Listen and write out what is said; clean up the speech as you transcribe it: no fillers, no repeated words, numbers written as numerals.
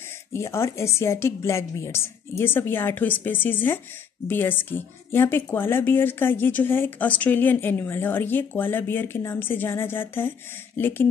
ये और Asiatic black bears, ये सब ये आठों स्पेसीज है बियर्स की। यहाँ पे कोआला बियर का ये जो है एक ऑस्ट्रेलियन एनिमल है और ये कोआला बियर के नाम से जाना जाता है, लेकिन।